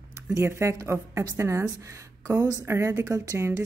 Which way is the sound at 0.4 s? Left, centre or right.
Right.